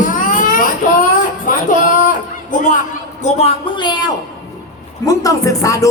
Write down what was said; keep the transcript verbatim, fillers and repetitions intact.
ขอโทษขอโทษ กูบอกกูบอกมึงแล้ว มึงต้องศึกษาดู